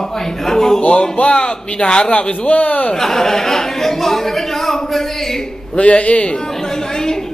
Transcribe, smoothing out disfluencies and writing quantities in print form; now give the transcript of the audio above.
Gombak Minah Arab ni semua. Gombak banyak budak UIA. Budak UIA. Budak UIA.